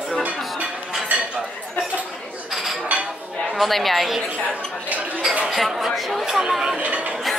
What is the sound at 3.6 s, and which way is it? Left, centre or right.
Speech, centre.